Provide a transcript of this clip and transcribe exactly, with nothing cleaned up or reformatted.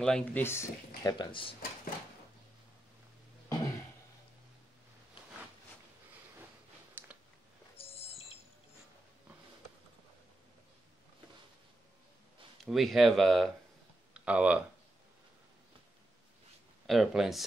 Like this happens. We have uh, our airplane.